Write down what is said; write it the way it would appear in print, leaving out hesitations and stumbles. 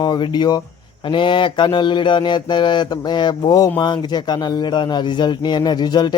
Video. અને કાના લીલાને અત્યારે તમે બહુ માંગ છે કાના લીલાના રિઝલ્ટની, અને રિઝલ્ટ.